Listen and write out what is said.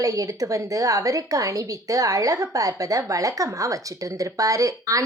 எடுத்து வந்து அவருக்கு அணிவித்து அழகு பார்ப்பதை வழக்கமா வச்சுட்டு இருந்திருப்பாரு.